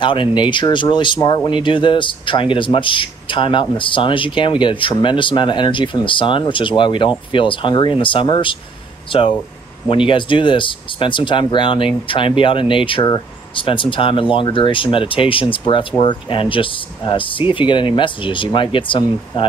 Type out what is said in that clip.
Out in nature is really smart when you do this. Try and get as much time out in the sun as you can. We get a tremendous amount of energy from the sun, which is why we don't feel as hungry in the summers. So when you guys do this, spend some time grounding, try and be out in nature, spend some time in longer duration meditations, breath work, and just see if you get any messages. You might get some